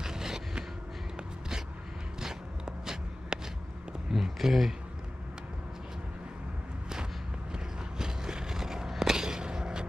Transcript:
Okej.